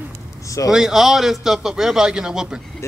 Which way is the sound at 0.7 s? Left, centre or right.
Centre.